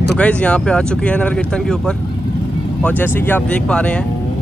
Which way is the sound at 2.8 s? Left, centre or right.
Centre.